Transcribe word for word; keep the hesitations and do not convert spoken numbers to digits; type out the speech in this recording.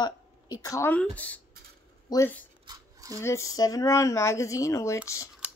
Uh, it comes with this seven round magazine, which